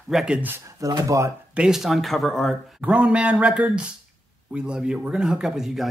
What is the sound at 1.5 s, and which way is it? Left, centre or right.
Speech, centre.